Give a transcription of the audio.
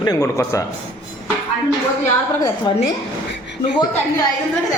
నేను కొనుక్కొస్తా. అంటే నువ్వు పోతే 50 రూపాయలకి తెస్తావు అన్నీ? నువ్వు పోతే అన్ని 500కి.